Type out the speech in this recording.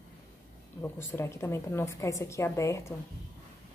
Vou costurar aqui também pra não ficar isso aqui aberto.